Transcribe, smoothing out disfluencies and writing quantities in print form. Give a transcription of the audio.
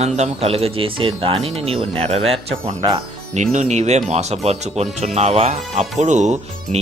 ఆనందం కలుగజేసే దానిని నీవు నెరవేర్చకుండా నిన్ను నీవే మోసపరుచుకొంచున్నావా? అప్పుడు నీ